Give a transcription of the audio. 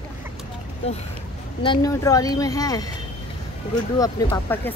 तो नन्नू ट्रॉली में है, गुड्डू अपने पापा के।